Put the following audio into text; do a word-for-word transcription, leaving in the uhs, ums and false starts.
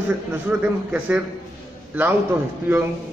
Nosotros tenemos que hacer la autogestión.